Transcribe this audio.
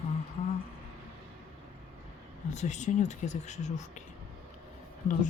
Aha. No coś cieniutkie te krzyżówki. Dobrze.